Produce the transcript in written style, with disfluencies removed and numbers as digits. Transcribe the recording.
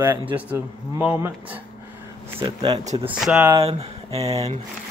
That in just a moment. Set that to the side and